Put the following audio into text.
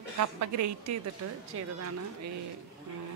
കപ്പ ഗ്രേറ്റ് ചെയ്തിട്ട് ചെയ്തതാണ് ഈ.